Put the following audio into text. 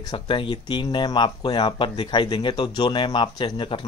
देख सकते हैं ये तीन नेम आपको यहाँ पर दिखाई देंगे। तो जो नेम आप चेंज करना।